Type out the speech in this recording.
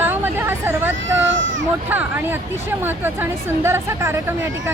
गावामध्ये हा सर्वात मोठा आणि अतिशय महत्त्वाचा आणि सुंदर असा कार्यक्रम या ठिकाणी.